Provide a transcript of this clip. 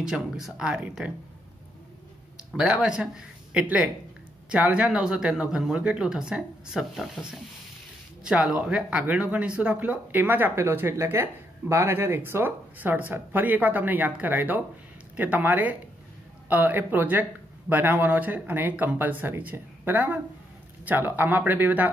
નીચે મૂકીશું આ રીતે, બરાબર છે? એટલે 4913નો ઘનમૂળ કેટલું થશે? 17 થશે. ચાલો, હવે આગળનો ગણીશું દાખલો. એમાં જ આપેલો છે, એટલે કે 12167. ફરી એકવાર તમને યાદ કરાવી દઉં કે તમારે એ પ્રોજેક્ટ બનાવવાનો છે અને એ કમ્પલસરી છે, બરાબર? ચાલો, આમાં આપણે બે બધા.